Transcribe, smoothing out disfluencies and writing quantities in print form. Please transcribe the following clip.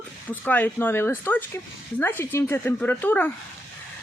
Пускають нові листочки, значить, їм ця температура.